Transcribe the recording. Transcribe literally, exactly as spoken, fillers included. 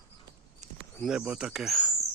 Небо таке.